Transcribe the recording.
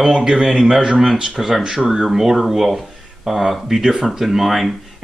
I won't give any measurements because I'm sure your motor will be different than mine.